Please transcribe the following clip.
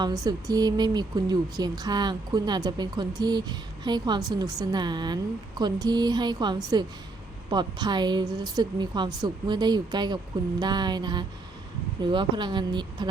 รู้สึกที่ไม่มีคุณอยู่เคียงข้าง คุณอาจจะเป็นคนที่ให้ความสนุกสนาน คนที่ให้ความรู้สึก ปลอดภัยรู้สึกมีความสุขเมื่อได้อยู่ใกล้กับคุณได้นะคะ หรือว่าพลังงานนี้พ